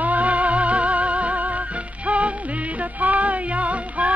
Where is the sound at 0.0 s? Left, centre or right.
Right.